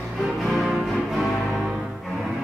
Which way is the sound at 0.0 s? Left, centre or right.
Centre.